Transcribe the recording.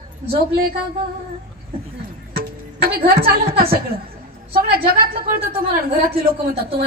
झोपले का ग? तुम्ही घर चालवता सगळं, सगळ्या जगातलं कळतं तुम्हाला आणि घरातली लोक म्हणतात तुम्हाला.